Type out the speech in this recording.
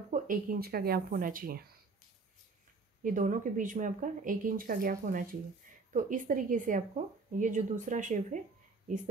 आपको 1 इंच का गैप होना चाहिए, ये दोनों के बीच में आपका 1 इंच का गैप होना चाहिए। तो इस तरीके से आपको ये जो दूसरा शेप है इस